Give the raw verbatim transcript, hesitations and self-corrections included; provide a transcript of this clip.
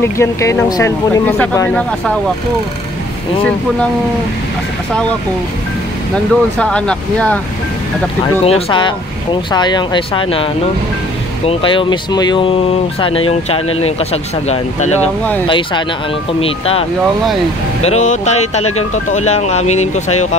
Binigyan kayo ng cellphone ni Ma'am Ivana. Nagkisa kami ng asawa ko. Yung Mm. cellphone ng as- asawa ko, nandoon sa anak niya. Adopted Ay, kung sa daughter ko. kung sayang ay sana, no? Kung kayo mismo yung sana yung channel na yung kasagsagan, talaga Kaya nga eh. kayo sana ang kumita. Kaya nga eh. Pero tay, talagang totoo lang, aminin ko sa iyo.